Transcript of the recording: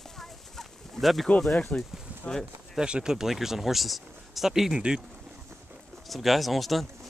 That'd be cool if they actually put blinkers on horses. Stop eating, dude. What's up, guys? Almost done.